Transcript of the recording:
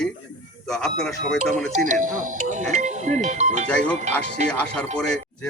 তো আপনারা সবাই তো মানে চিনেন, হ্যাঁ? তো যাই হোক, আসছি, আসার পরে যে